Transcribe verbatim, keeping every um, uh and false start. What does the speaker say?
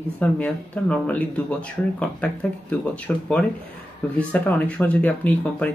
ভিসার মেয়াদটা নর্মালি দু বছরের কন্ট্রাক্ট থাকে। দু বছর পরে ভিসাটা অনেক সময় যদি আপনি এই কোম্পানি।